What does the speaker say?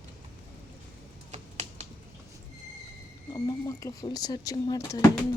ಅಮ್ಮ ಮಕ್ಕಳು full searching ಮಾಡ್ತಾರೆ. ಏನು?